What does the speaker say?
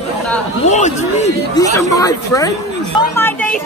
What do you mean? These are my friends. Oh my days.